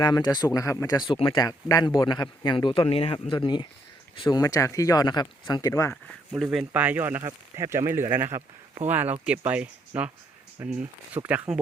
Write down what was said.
ลามันจะสุกนะครับ มันจะสุกมาจากด้านบนนะครับ อย่างดูต้นนี้นะครับ ต้นนี้ สูงมาจากที่ยอดนะครับ สังเกตว่าบริเวณปลายยอดนะครับ แทบจะไม่เหลือแล้วนะครับ เพราะว่าเราเก็บไปเนาะมันสุกจากข้างบน